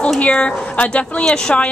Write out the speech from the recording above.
Here, definitely a shy